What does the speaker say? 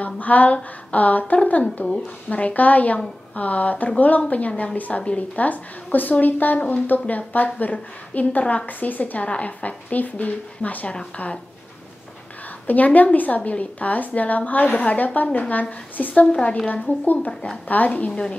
Dalam hal tertentu, mereka yang tergolong penyandang disabilitas kesulitan untuk dapat berinteraksi secara efektif di masyarakat. Penyandang disabilitas dalam hal berhadapan dengan sistem peradilan hukum perdata di Indonesia.